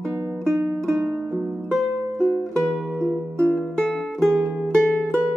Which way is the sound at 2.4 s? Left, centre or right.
Centre.